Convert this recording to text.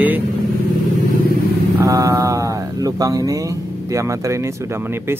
Lubang ini, diameter ini sudah menipis.